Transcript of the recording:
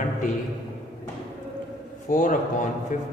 20, 4 upon 50.